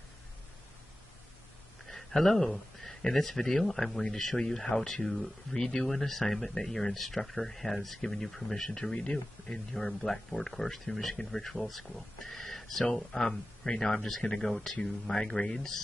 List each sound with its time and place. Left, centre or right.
1.9 s a sound: centre
3.1 s speech: centre
8.9 s speech: centre
9.8 s speech: centre